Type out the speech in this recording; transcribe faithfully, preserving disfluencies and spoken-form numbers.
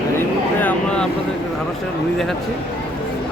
এই মুহূর্তে আমরা আপনাদের হাওড়া স্টেশন ঘুরিয়ে দেখাচ্ছি।